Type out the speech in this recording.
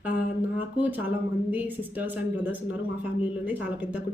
నాకు చాలా మంది sisters and brothers ఉన్నారు. మా ఫ్యామిలీలోనే చాలా పెద్ద.